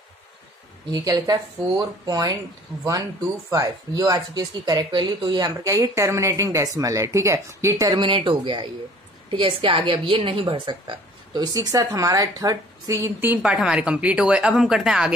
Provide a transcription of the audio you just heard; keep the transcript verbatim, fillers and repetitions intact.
ये क्या लिखा है four point one two five, ये आ चुकी है इसकी करेक्ट वैल्यू। तो ये यहाँ पर क्या है, ये टर्मिनेटिंग डेसिमल है, ठीक है, ये टर्मिनेट हो गया ये, ठीक है, इसके आगे अब ये नहीं बढ़ सकता। तो इसी के साथ हमारा थर्ड तीन, तीन पार्ट हमारे कंप्लीट हो गए। अब हम करते हैं आगे।